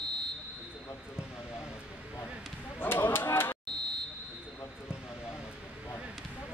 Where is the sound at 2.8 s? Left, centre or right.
Left.